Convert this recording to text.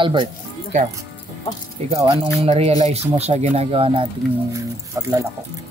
Albert, ikaw. Ikaw, anong na-realize mo sa ginagawa nating paglalako?